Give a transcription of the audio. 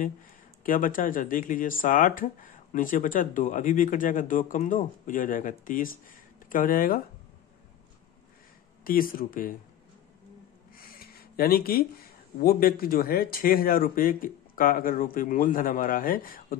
क्या बचा जरा देख लीजिए, 60 नीचे बचा 2, अभी भी कट जाएगा 2 कम 2 हो जाएगा 30, तो क्या हो जाएगा 30 रुपये। यानी कि वो व्यक्ति जो है 6000 रुपये का अगर रुपये मूलधन हमारा है और